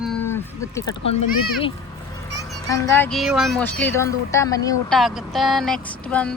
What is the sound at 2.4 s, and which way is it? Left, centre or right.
Speech, centre.